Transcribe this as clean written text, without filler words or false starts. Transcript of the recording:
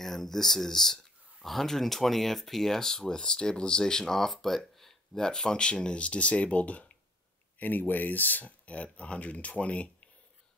And this is 120 FPS with stabilization off, but that function is disabled anyways at 120.